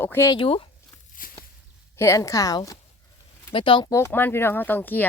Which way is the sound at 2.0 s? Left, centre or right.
Left.